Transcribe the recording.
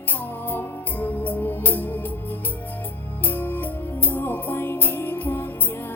ของครู โลกใบนี้กว้างใหญ่